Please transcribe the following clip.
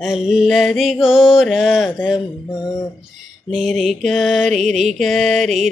అల్లదిగో Radhamma. నిరికరిరికరి.